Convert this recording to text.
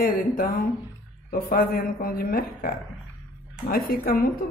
Então, tô fazendo com o de mercado. Mas fica muito